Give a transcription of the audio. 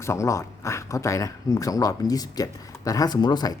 2 หลอด อ่ะ เข้าใจนะหมึก 2 หลอดเป็น 27 แต่ถ้าสมมุติเราใส่